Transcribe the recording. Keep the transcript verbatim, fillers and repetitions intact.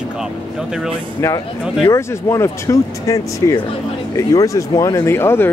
In common, don't they really? Now, Don't they? Yours is one of two tents here. Yours is one, and the other.